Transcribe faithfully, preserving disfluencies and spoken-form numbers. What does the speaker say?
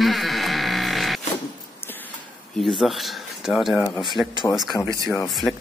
Wie gesagt, da der Reflektor ist kein richtiger Reflektor.